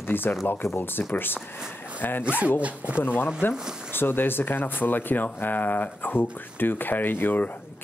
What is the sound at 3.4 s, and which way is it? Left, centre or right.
Speech, left.